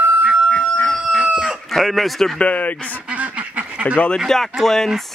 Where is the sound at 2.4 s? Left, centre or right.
Left.